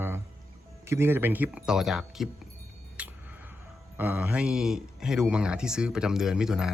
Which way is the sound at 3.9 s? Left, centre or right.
Centre.